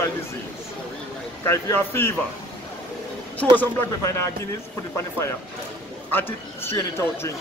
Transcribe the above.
Disease. Because if you have fever, throw some black pepper in a Guinness, put it on the fire, at it, strain it out, drink.